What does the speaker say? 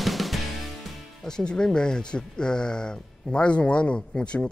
A gente vem bem, mais um ano com o time.